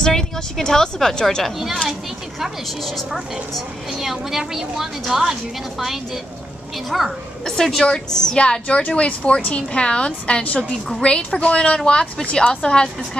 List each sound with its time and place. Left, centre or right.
0.0 s a woman's voice: centre
4.0 s a woman's voice: centre; by 12.9 s left